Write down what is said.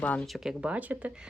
Баночок, як бачите.